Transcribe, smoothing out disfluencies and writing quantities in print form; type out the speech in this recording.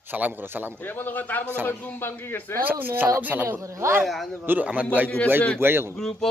সালাম করো, সালাম করো। তার মনে হয় ঘুম ভাঙ্গি গেছে। সালাম, সালাম করো। দূর, আমার বুয়াই, বুয়াই, বুয়াই এখন। গ্রুপ।